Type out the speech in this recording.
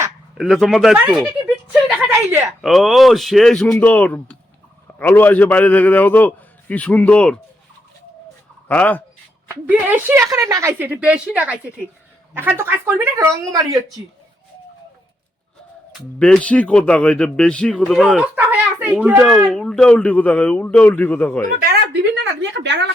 এলে তোমার দায়িত্ব। বাইরে কি বিচ্ছিরি দেখা যাইলে। ও সেই সুন্দর আলো আসে বাইরে থেকে, দেখো তো কি সুন্দর। হ্যাঁ। বেশি এখানে লাগাইছে, এটা বেশি লাগাইছে ঠিক। এখন তো কাজ করবি না, রঙ মারি যাচ্ছি। বেশি কথা কয়, এটা বেশি কথা মানে কি অবস্থা হয়ে আছে। উল্টা উল্টা উল্টি কথা কয়, উল্টা উল্টি কথা কয়। তোমার বেড়া দিবি না, না দিবি একটা বেড়া।